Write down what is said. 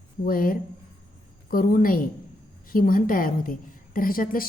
वैर करू नये ही म्हण तयार होते. तर ह्याच्यातलं.